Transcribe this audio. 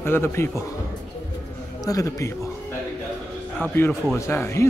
Look at the people. Look at the people. How beautiful is that? He